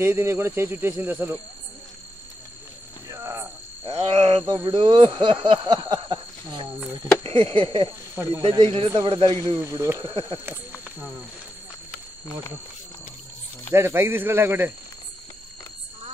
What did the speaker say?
చేయి తిని కూడా చేయి చుట్టేసింది అసలు. తమ్ముడు ఇద్దరు చేసినట్టే తమ్ముడు దానికి నువ్వు ఇప్పుడు పైకి తీసుకురా లేకుంటే.